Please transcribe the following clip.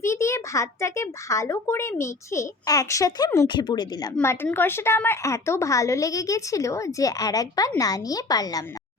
দিয়ে ভাতটাকে ভালো করে মেখে একসাথে মুখে পুরে দিলাম। মাটন কষাটা আমার এত ভালো লেগে গেছিলো যে আর একবার না নিয়ে পারলাম না।